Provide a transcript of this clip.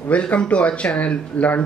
Welcome to our channel Learn.